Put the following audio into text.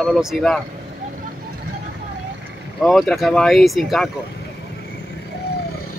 Velocidad. Otra que va ahí sin caco.